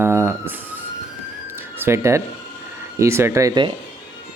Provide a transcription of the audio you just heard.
Sweater. ఈ sweater అయితే.